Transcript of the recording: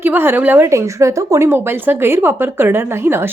किंवा हरवल्यावर टेन्शन येतं, कोणी मोबाईलचा गैरवापर करणार नाही ना?